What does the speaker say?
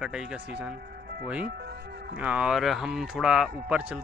कटाई का सीज़न वही। और हम थोड़ा ऊपर चलते।